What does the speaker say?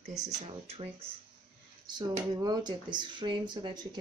This is how it works. So we welded this frame so that we can